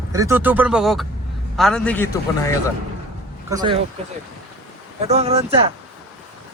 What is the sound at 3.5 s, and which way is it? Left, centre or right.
Speech, centre.